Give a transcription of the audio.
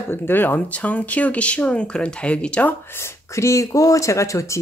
분들 엄청 키우기 쉬운 그런 다육이죠. 그리고 제가